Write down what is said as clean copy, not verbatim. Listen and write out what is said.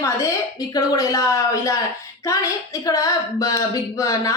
అదే ఇక్కడ కూడా ఇలా ఇలా. కానీ ఇక్కడ బిగ్.